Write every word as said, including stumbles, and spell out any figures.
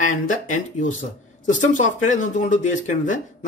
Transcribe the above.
And the end user. System software എന്നതുകൊണ്ട് ഉദ്ദേശിക്കുന്നത്.